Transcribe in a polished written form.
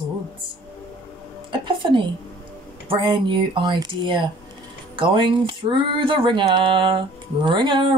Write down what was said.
Swords. Epiphany. Brand new idea. Going through the ringer. Ringer,